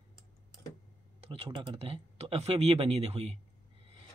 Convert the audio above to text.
थोड़ा छोटा करते हैं। तो एफ वेव ये बनी है, देखो ये।